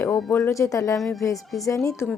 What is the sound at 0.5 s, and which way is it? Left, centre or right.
Speech, left.